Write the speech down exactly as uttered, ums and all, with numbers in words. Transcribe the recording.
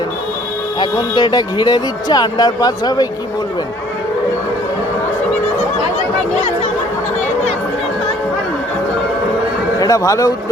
এখন তো এটা ঘিরে দিচ্ছে, আন্ডারপাস হবে, কি বলবেন? এটা ভালো উদ্যোগ।